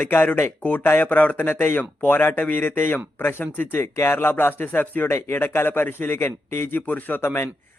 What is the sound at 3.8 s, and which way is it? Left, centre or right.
A man's voice, left.